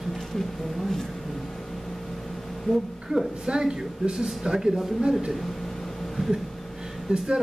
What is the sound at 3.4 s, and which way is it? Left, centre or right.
Speech, right.